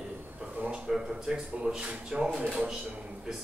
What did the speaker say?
Потому что этот текст был очень темный, очень.